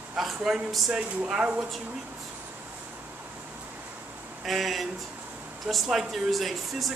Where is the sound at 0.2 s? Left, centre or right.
Centre.